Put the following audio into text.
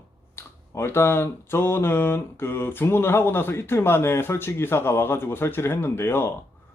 일단 저는 그 주문을 하고 나서 이틀 만에 설치 기사가 와가지고 설치를 했는데요.